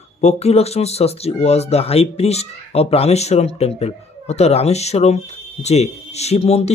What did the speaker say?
Pakki Lakshman Shastri was the high priest of Rameswaram temple. অর্থাৎ রামেশ্বরম যে শিব মন্দির।